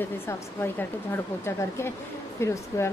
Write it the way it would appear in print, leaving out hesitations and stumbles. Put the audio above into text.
साफ सफाई करके झाड़ू पोछा करके फिर उसके बाद।